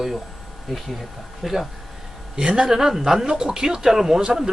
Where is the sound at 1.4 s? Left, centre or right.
Centre.